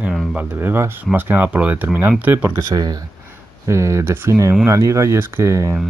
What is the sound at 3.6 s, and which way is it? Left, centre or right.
Speech, right.